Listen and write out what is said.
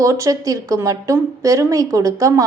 தோற்றத்திற்கு மட்டும் பெருமை கொடுக்க.